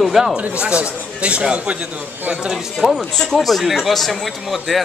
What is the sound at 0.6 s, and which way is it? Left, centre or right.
Speech, right.